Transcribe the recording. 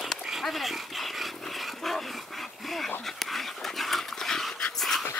Hai, bre. Bravo. Bravo.